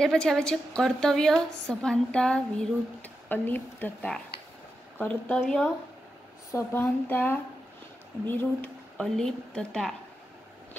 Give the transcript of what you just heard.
ત્યાર પછી આવે છે કર્તવ્ય સભાનતા વિરુદ્ધ અલિપ્તતા. કર્તવ્ય સભાનતા વિરુદ્ધ અલિપ્તતા.